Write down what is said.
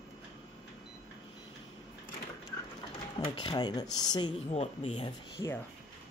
Okay, let's see what we have here.